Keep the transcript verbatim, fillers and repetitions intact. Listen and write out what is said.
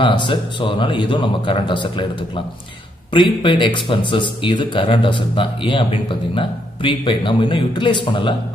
Asset. So அதனால இதுவும் நம்ம கரண்ட் அசெட்ல எடுத்துக்கலாம். ப்ரீபெய்ட் எக்ஸ்பென்சஸ், இது கரண்ட் அசெட் தான். ஏன் அப்படின்னு பார்த்தீங்கன்னா ப்ரீபெய்ட் நம்ம இன்னும் யூட்டிலைஸ் பண்ணல.